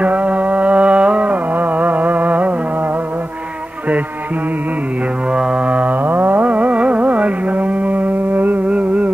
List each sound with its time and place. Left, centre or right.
0.0 s music: right
5.7 s carnatic music: right